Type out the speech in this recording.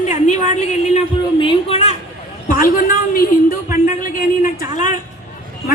అన్ని వార్డులకు వెళ్ళినప్పుడు మేము కూడా పాల్గొన్నాం మీ హిందూ పండగలకి అని నాకు చాలా.